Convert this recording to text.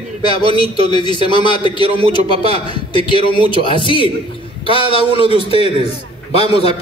Vea, bonito, les dice: "Mamá, te quiero mucho, papá, te quiero mucho". Así, cada uno de ustedes vamos a